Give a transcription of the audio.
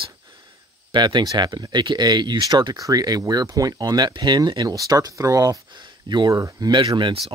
Bad things happen, AKA you start to create a wear point on that pin and it will start to throw off your measurements.